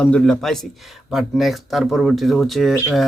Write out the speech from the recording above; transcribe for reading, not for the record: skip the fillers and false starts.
আলহামদুলিল্লাহ পাইছি। But next তার পরবর্তীতে হচ্ছে।